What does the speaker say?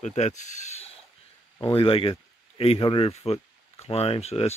But that's only like a 800-foot climb, so that's